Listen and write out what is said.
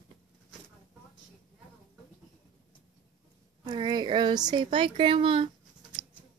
All right, Rose, say bye, Grandma.